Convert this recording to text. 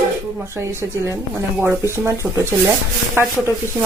শ্বশুর মশাই এসেছিলেন, মানে বড় পিসিমার ছোট ছেলে আর ছোট পিসিমা।